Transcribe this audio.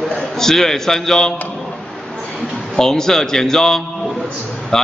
石蕊酸中，红色碱中。来。